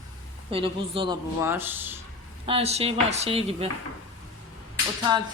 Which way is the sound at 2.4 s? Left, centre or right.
Centre.